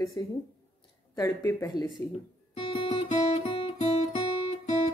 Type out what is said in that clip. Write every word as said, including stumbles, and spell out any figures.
से ही तड़पे पहले से ही।